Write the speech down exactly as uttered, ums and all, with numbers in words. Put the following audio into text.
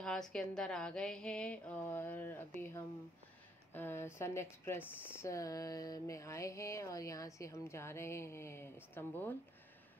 जहाज़ के अंदर आ गए हैं और अभी हम सन एक्सप्रेस में आए हैं और यहाँ से हम जा रहे हैं इस्तांबुल।